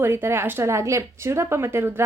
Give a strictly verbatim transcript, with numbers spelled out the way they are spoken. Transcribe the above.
ಮುಂದುವರಿತಾರೆ. ಅಷ್ಟರಲ್ಲಾಗಲೇ ಶಿವರಪ್ಪ ಮತ್ತೆ ರುದ್ರ.